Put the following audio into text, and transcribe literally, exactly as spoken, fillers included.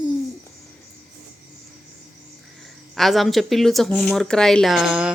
आज आमच्या पिल्लूचा होमवर्क राहिला.